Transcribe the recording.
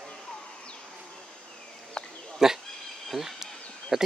Này.